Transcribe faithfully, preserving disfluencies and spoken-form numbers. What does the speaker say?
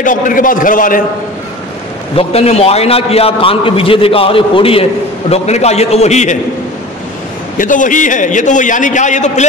Doctor के पास घर वाले। डॉक्टर ने मुआयना किया, कान के पीछे देखा, अरे फोड़ी है। डॉक्टर ने कहा ये तो वही है, ये तो वही है, ये तो वही, यानी क्या, ये तो प्ले।